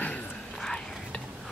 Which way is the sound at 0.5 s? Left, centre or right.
Centre.